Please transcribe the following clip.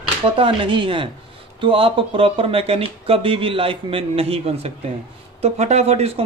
पता नहीं है तो आप प्रॉपर मैकेनिक कभी भी लाइफ में नहीं बन सकते हैं। तो फटाफट इसको।